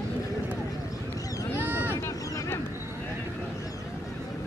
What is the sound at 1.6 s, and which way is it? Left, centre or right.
Vehicle, right.